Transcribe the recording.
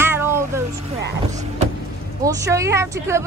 At all those crabs. We'll show you how to cook.